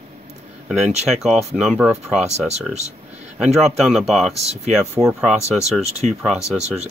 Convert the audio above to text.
And then check off number of processors. And drop down the box if you have 4 processors, 2 processors,